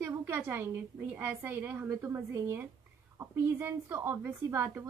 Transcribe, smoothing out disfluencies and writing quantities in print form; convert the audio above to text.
वो क्या चाहेंगे, भाई ऐसा ही रहे, हमें तो मज़े ही हैं। और पीजेंट्स तो ऑब्वियस ही बात है, वो।